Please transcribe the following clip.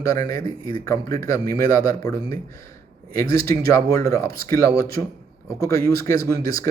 అనేది ఇది కంప్లీట్గా మీ మీద ఆధారపడి ఉంది. Existing job holder upskill అవ్వచ్చు. ఒక్కొక్క యూస్ కేసు గురించి డిస్కస్.